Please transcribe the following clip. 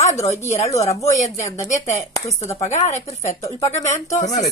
Andrò a dire: allora, voi azienda avete questo da pagare, perfetto, il pagamento. Per me.